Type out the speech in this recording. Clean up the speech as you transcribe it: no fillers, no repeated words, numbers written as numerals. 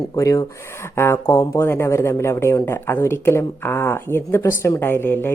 ഒരു കോംബോ തന്നെ അവർ തമ്മിൽ അവിടെയുണ്ട്. അതൊരിക്കലും എന്ത് പ്രശ്നമുണ്ടായില്ലേ.